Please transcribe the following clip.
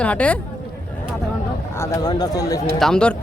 হাটে? আধা ঘন্টা 40 মিনিট। দাম দর।